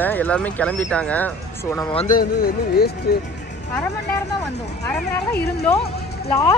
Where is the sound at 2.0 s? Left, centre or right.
Left.